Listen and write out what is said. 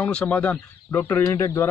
સમાધાન doctor Unitech દ્વારા.